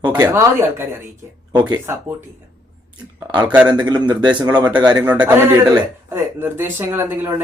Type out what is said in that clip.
പരമാവധി ആൾക്കാരെ അറിയിക്കുക, സപ്പോർട്ട് ചെയ്യുക. ആൾക്കാരെന്തെങ്കിലും നിർദ്ദേശങ്ങളോ മറ്റോ കാര്യങ്ങളോ ഉണ്ടെങ്കിൽ കമന്റ് ചെയ്യട്ടല്ലേ? അതെ, നിർദ്ദേശങ്ങൾ എന്തെങ്കിലും.